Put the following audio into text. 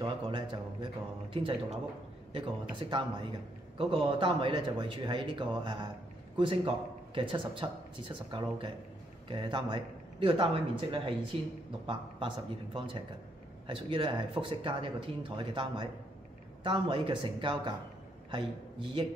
咗一個咧就一個天際獨立屋一個特色單位嘅。嗰個單位咧就位處喺呢個觀星閣嘅77至79樓嘅單位。呢個單位面積咧係2682平方尺嘅，係屬於咧係複式加一個天台嘅單位。單位嘅成交價係2億。